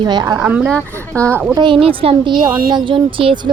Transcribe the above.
হয়। আর আমরা ওটা এনেছিলাম, দিয়ে অন্য একজন চেয়েছিল।